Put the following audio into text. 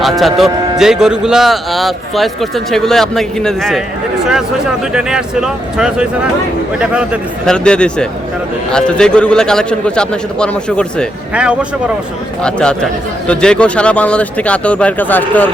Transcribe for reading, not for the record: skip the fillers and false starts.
আচ্ছা, তো যেই গরুগুলা চয়েস করছেন সেগুলোই আপনাকে কিনে দিছে? হ্যাঁ, যেটি চয়েস হয়েছে না, দুইটা নিয়ে আসছিল, চয়েস হয়েছে না, ওইটা ফেরত দিয়ে দিচ্ছে। ফেরত দিয়ে দিছে। ফেরত দিয়ে। আচ্ছা, যেই গরুগুলা কালেকশন করছে আপনার সাথে পরামর্শ করছে? হ্যাঁ, অবশ্যই পরামর্শ করছে। আচ্ছা আচ্ছা, তো যে কেউ সারা বাংলাদেশ থেকে আতাউর ভাইয়ের কাছে আসতে পারবে।